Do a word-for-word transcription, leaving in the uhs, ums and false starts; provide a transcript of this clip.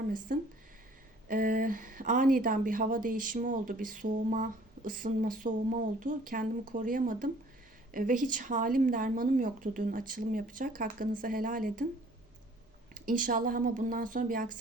Vermesin. Ee, aniden bir hava değişimi oldu. Bir soğuma, ısınma, soğuma oldu. Kendimi koruyamadım. Ee, ve hiç halim dermanım yoktu dün açılım yapacak. Hakkınızı helal edin. İnşallah ama bundan sonra bir aksilik